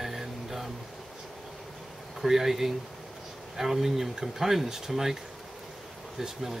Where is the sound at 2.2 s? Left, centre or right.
Centre.